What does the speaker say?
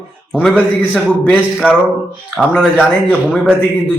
homeopathy চিকিৎসা খুব best, কারণ আপনারা জানেন যে হোমিওপ্যাথি কিন্তু